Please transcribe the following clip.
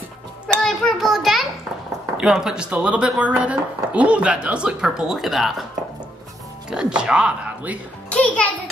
Really purple done? You want to put just a little bit more red in? Ooh, that does look purple. Look at that. Good job, Adley. Okay, guys,